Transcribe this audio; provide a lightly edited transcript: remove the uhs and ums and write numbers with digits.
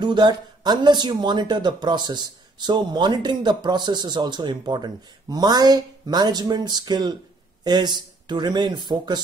Do that unless you monitor the process. So monitoring the process is also important. My management skill is to remain focused.